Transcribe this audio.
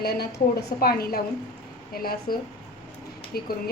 याला ना थोडंसं पाणी लावून याला असं हे करून.